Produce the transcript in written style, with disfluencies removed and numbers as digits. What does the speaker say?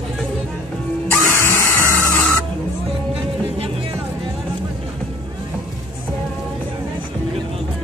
(no speech)